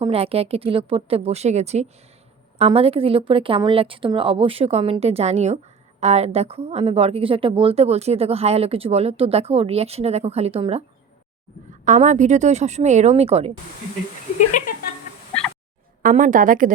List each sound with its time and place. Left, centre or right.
0.0 s speech: right
11.9 s speech: right
14.6 s a sound: left
16.0 s speech: right